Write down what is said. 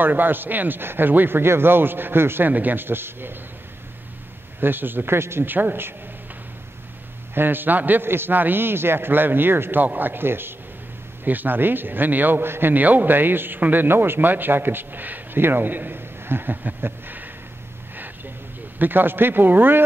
Of our sins as we forgive those who have sinned against us. This is the Christian church. And it's not easy after 11 years to talk like this. It's not easy. In the old days, when I didn't know as much, I could, you know. Because people really